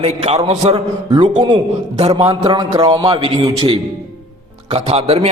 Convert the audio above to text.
અનેક કારણોસર લોકોનું ધર્માંતરણ કરવામાં આવી રહ્યું છે. કથા દરમિયાન.